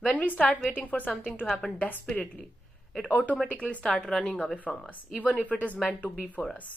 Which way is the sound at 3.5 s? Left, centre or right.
Left.